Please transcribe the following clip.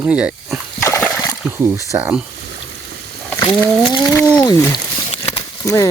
ให้ใหญ่ โอ้โห สาม โอ้ย แม่